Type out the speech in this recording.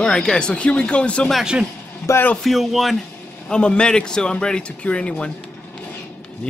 Alright guys, so here we go in some action. Battlefield 1. I'm a medic, so I'm ready to cure anyone.